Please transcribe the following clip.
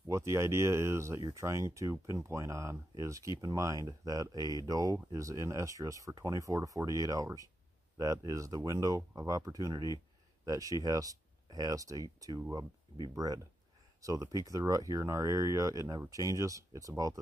What the idea is that you're trying to pinpoint on is keep in mind that a doe is in estrus for 24 to 48 hours. That is the window of opportunity that she has to be bred. So the peak of the rut here in our area, it never changes. It's about the